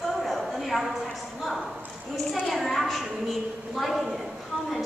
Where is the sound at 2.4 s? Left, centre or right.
Centre.